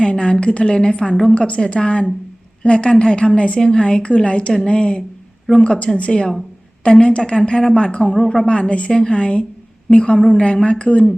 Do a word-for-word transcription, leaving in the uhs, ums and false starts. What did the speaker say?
ไหหนานคือทะเลในฝันร่วมกับเสี่ยจ้าน และการถ่ายทำในเซี่ยงไฮ้คือ Life Journey ร่วมกับเฉินเสี่ยว แต่เนื่องจากการแพร่ระบาดของโรคระบาดในเซี่ยงไฮ้มีความรุนแรงมากขึ้น